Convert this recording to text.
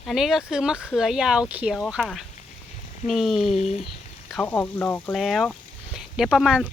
อันนี้ก็คือมะเขือยาวเขียวค่ะ นี่เขาออกดอกแล้ว เดี๋ยวประมาณ